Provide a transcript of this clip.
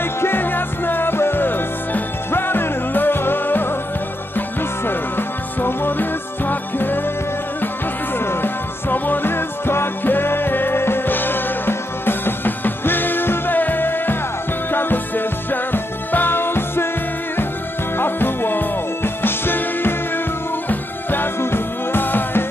Making us nervous, drowning in love. Listen, someone is talking. Listen, someone is talking. Hear their conversation bouncing off the wall. See you dazzle the light.